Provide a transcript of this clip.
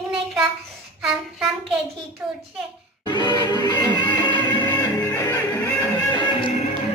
I'm from KG2J.